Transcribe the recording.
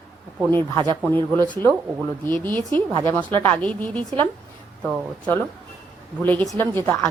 পনির, ভাজা পনিরগুলো ছিল ওগুলো দিয়ে দিয়েছি। ভাজা মশলাটা আগেই দিয়ে দিয়েছিলাম, তো চলো ভুলে গেছিলাম যেটা।